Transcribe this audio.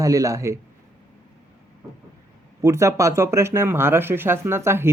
झालेला आहे. पुढचा पाचवा प्रश्न आहे, महाराष्ट्र शासनाचा.